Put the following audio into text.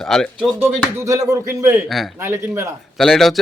আর 14 KG দুধ হলে গরু কিনবে, নাহলে কিনবে না। তাহলে এটা হচ্ছে।